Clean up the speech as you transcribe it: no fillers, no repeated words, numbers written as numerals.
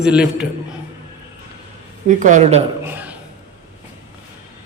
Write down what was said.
ఇది లిఫ్ట్, ఇది కారిడార్.